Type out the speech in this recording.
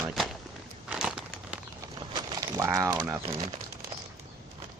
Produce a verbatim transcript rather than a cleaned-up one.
Like, wow, nothing.